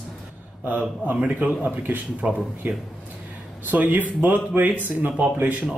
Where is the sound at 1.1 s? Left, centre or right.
Right.